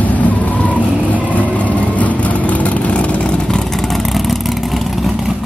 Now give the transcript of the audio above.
(no speech)